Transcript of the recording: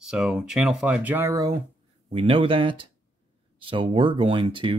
So channel 5 gyro, we know that. So we're going to